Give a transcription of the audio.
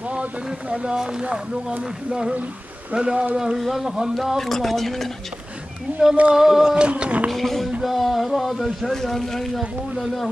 قادر على أن يخلق مثلهم بلى وهو الخلاق العليم. إنما أمره إذا أراد شيئا أن يقول له.